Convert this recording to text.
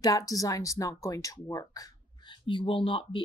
That design is not going to work. You will not be